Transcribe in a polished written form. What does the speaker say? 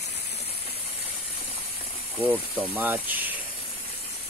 Couve, tomate.